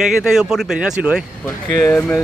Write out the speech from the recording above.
¿Qué te dio por venir a Siloé? Porque me